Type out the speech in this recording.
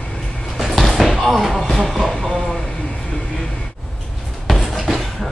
Oh, that didn't feel good.